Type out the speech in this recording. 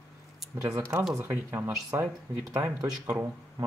Для заказа заходите на наш сайт viptime.ru. Мы